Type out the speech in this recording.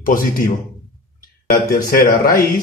Positivo. La tercera raíz.